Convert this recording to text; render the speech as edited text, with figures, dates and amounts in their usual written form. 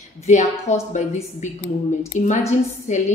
They are caused by this big movement. Imagine selling.